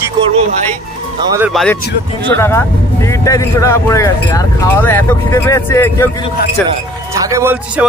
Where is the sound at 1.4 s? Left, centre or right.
Centre.